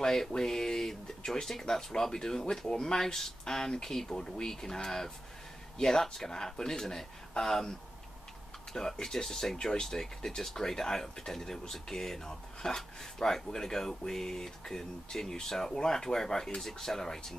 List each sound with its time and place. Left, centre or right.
0.0 s speech: centre
8.7 s speech: centre